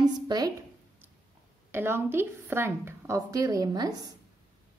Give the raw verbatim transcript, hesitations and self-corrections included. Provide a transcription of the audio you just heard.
Spread along the front of the ramus.